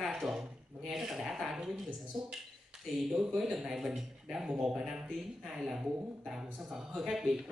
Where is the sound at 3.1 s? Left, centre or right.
Centre.